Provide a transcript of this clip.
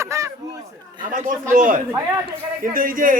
আমার বল স্লো হয়, কিন্তু এই যে।